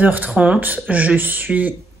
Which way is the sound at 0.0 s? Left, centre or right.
Right.